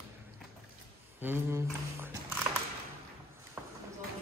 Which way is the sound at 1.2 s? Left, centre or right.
Centre.